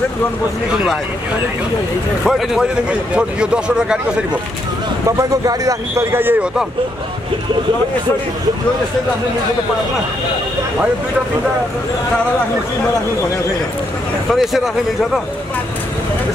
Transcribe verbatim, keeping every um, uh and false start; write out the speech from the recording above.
गर्नुपर्छ नि किन भएन? खै पहिलेदेखि यो दसवटा गाडी कसरी भयो? तपाईँको गाडी राख्ने तरिका यही हो त? तपाईँ यसरी यो यसरी राख्नु मिल्छ त पार्कमा? होइन, दुईवटा तिनवटा टाढा राख्नु कि नराख्नु भनेको छैन, तर यसरी राख्नु मिल्छ त?